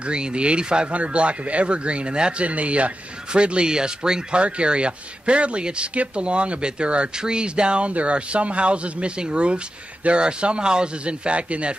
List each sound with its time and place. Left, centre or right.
0.0 s speech: right
2.4 s speech: right